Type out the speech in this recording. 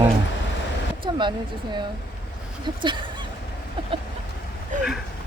협찬 많이 해주세요. 협찬.